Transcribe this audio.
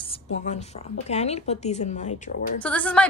Spawn from. Okay, I need to put these in my drawer. So this is my